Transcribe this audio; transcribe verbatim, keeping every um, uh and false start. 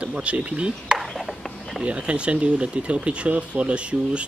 Watch A P P. Yeah, I can send you the detailed picture for the shoes.